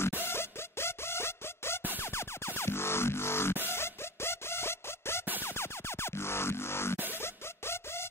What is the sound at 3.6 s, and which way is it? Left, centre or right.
Chicken, left.